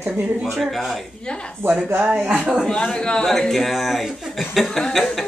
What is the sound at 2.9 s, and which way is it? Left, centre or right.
A man's voice, centre.